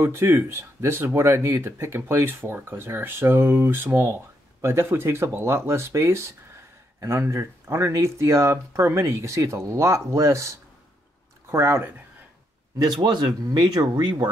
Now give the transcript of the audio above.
Pro2s. This is what I needed to pick and place for because they're so small. But it definitely takes up a lot less space. And underneath the Pro Mini, you can see it's a lot less crowded. This was a major rework.